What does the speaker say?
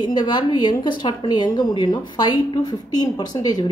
இந்த வேல்யூ எங்கே ஸ்டார்ட் பண்ணி எங்கே முடியும்னா 5 to 15% வரைக்கும்.